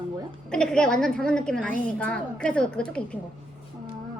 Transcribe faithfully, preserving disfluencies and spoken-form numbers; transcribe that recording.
거야? 근데 그게 완전 잠옷 느낌은 아니니까 그래서 그거 조금 입힌 거야. 아.